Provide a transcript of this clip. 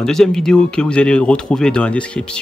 Deuxième vidéo que vous allez retrouver dans la description.